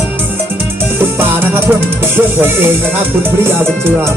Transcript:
คุณปานะครับเพื่อนเพื่อนผมเองนะครับ คุณปริยาบุญเจือ